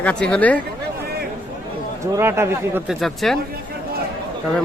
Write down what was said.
কাছে হলে জোড়াটা বিক্রি করতে চাচ্ছেন, তবে।